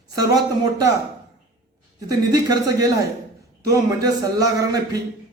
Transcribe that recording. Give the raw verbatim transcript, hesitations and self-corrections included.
सर्वात मोठा जिथे निधी खर्च गेला आहे तो म्हणजे सल्लागारांना फी.